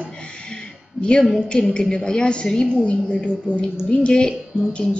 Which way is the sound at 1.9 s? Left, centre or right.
Centre.